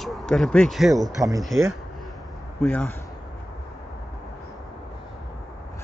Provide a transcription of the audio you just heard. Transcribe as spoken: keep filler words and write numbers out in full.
Got a big hill coming here. We are.